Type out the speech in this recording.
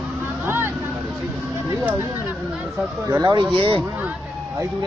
Sí, ahí en el salto. Yo la orillé. Ahí duré.